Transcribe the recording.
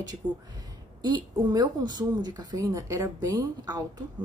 E o meu consumo de cafeína era bem alto.